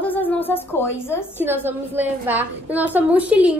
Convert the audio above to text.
Todas as nossas coisas que nós vamos levar na nossa mochilinha.